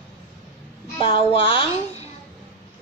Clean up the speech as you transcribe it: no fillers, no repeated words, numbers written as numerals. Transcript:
Bawang.